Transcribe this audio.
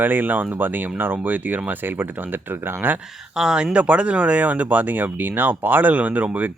வேலையெல்லாம் வந்து பார்த்திங்க அப்படின்னா ரொம்பவே தீவிரமாக செயல்பட்டுட்டு வந்துட்டு இருக்கிறாங்க. இந்த படத்தினுடைய வந்து பார்த்திங்க அப்படின்னா பாடல்கள் வந்து ரொம்பவே.